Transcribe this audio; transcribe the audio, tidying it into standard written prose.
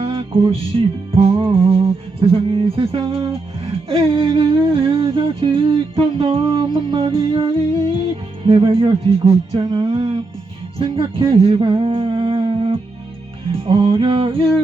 하고 싶어. 세상에 세상에는 아직도 너무 말이 아니 내 말 여지고 있잖아. 생각해봐. 어려일.